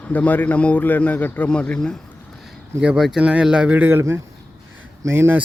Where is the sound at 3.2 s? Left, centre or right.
Centre.